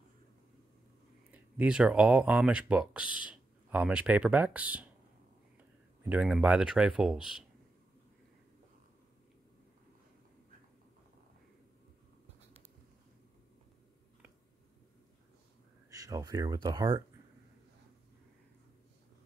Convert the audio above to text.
These are all Amish books, Amish paperbacks. I'm doing them by the trayfuls. Shelf here with the heart.